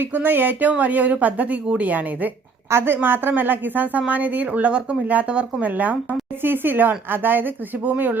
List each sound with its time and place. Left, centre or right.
0.0 s speech: right
2.6 s a woman's voice: right
6.4 s speech: right